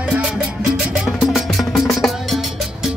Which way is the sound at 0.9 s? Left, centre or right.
Centre.